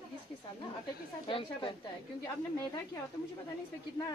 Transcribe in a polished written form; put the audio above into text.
इसके साथ ना आटे के साथ अच्छा बनता है, क्योंकि आपने मैदा किया तो मुझे पता नहीं इसमें कितना।